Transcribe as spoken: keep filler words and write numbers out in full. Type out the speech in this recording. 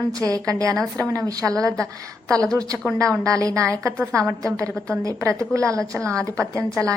చేయకండి. అనవసరమైన విషయాలలో తలదూర్చకుండా ఉండాలి. నాయకత్వ సామర్థ్యం పెరుగుతుంది. ప్రతికూల ఆలోచనల ఆధిపత్యం చలా.